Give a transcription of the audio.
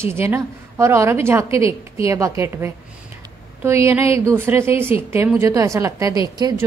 चीज़ें ना, और औरा भी झाँक के देखती है बकेट पे। तो ये ना एक दूसरे से ही सीखते हैं, मुझे तो ऐसा लगता है देख के। जो।